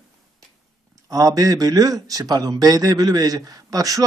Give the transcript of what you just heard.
AB bölü, pardon, BD bölü BC. Bak şu.